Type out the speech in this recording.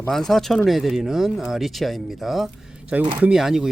14,000원에 드리는 리치아입니다. 자, 이거 금이 아니고요.